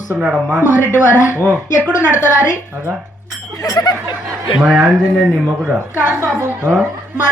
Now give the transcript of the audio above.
వస్తున్నాడమ్మా. మా రెడ్డి వారా? ఓ. ఎక్కడున్నాడు తలారి? అగా మా ఆంజనేయ నీ మొగుడు. కాదు బాబు. ఆ? మా.